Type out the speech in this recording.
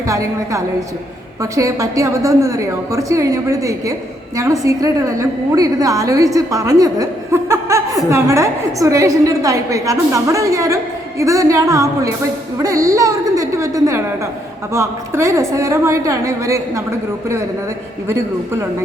കാര്യങ്ങളൊക്കെ ആലോചിച്ചു. പക്ഷേ പറ്റിയ അബദ്ധം എന്താണെന്നറിയാമോ? കുറച്ച് കഴിഞ്ഞപ്പോഴത്തേക്ക് ഞങ്ങളുടെ സീക്രട്ടുകളെല്ലാം കൂടി ഇരുന്ന് ആലോചിച്ച് പറഞ്ഞത് നമ്മുടെ സുരേഷിന്റെ അടുത്തായിപ്പോയി. കാരണം നമ്മുടെ വിചാരം ഇത് തന്നെയാണ് ആ പുള്ളി. അപ്പോൾ ഇവിടെ എല്ലാവർക്കും തെറ്റ് പറ്റുന്നതാണ് കേട്ടോ. അപ്പോൾ അത്രയും രസകരമായിട്ടാണ് ഇവർ നമ്മുടെ ഗ്രൂപ്പിൽ വരുന്നത്. ഇവർ ഗ്രൂപ്പിലുണ്ടെങ്കിൽ.